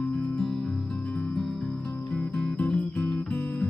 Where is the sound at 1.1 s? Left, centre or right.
Left.